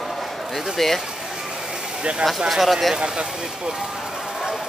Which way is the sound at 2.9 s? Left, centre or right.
Right.